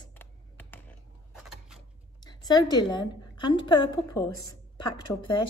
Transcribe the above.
So Dylan and Purple Puss packed up their